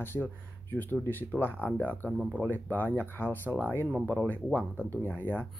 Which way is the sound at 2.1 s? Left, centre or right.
Centre.